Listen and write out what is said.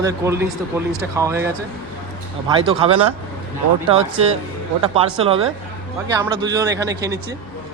আমাদের cold drinks, তো cold ড্রিঙ্কসটা খাওয়া হয়ে গেছে। ভাই তো খাবে না, ওটা হচ্ছে ওটা পার্সেল হবে, বাকি আমরা দুজন এখানে খেয়ে নিচ্ছি।